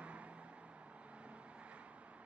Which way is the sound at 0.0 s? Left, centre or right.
Right.